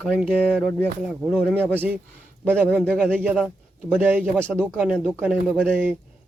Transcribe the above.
કારણ કે 1.5-2 કલાક હુડો રમ્યા પછી બધા ભાઈ ભેગા થઈ ગયા હતા. તો બધા આવી ગયા પાછા દુકાને. દુકાને બધા.